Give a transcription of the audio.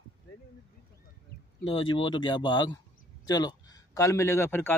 लो जी, वो तो गया भाग। चलो, कल मिलेगा फिर कल।